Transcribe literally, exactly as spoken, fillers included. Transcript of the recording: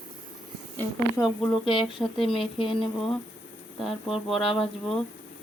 এখন সবগুলোকে একসাথে মেখে নেব, তারপর বড়া ভাজবো।